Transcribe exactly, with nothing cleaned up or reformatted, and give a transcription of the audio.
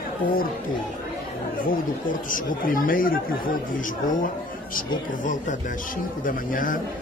Porto, o voo do Porto chegou primeiro que o voo de Lisboa, chegou por volta das cinco da manhã.